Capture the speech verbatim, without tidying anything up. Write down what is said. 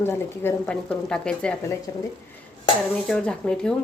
झालं की गरम पाणी करून टाकायचं आहे आपल्याला याच्यामध्ये. तर मी याच्यावर झाकणी ठेवून.